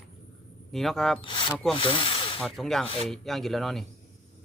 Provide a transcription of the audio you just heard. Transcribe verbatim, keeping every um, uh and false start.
นี่เนาะครับทางควงถึงหอดถุงยางไอ้ยางยืดแล้วเนาะนี่